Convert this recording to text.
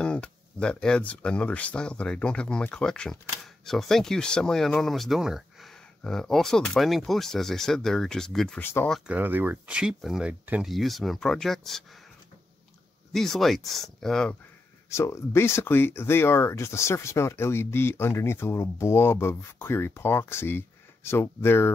And that adds another style that I don't have in my collection. So thank you, semi-anonymous donor. Also, the binding posts, as I said, they're just good for stock. They were cheap, and I tend to use them in projects. These lights. So basically, they are just a surface mount LED underneath a little blob of clear epoxy. So they're